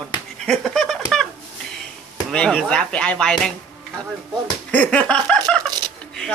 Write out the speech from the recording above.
មែនគឺស្រាប់ពេលឯងវាយហ្នឹង។ ហើយប្រពន្ធ។